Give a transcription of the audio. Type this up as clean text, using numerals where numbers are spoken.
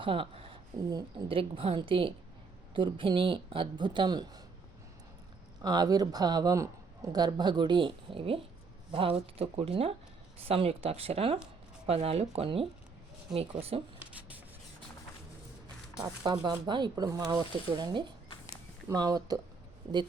దృగ్భాంతి, దుర్భిణి, అద్భుతం, ఆవిర్భావం, గర్భగుడి. ఇవి భావత్తుతో కూడిన సంయుక్తాక్షర పదాలు కొన్ని మీకోసం. అప్ప బాబా. ఇప్పుడు మావత్తు చూడండి. మావత్తు.